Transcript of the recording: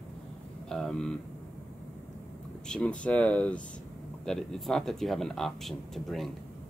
Shimon says that it's not that you have an option to bring.